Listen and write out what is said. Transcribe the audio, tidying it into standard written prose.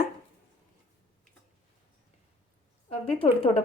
अगदी थोडं थोडं.